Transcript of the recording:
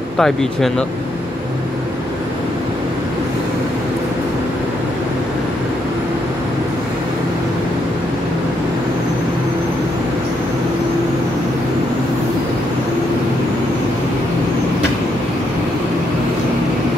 代币圈了。